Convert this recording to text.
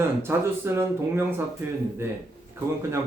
자주 쓰는 동명사 표현인데 그건 그냥.